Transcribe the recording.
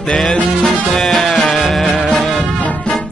Potente.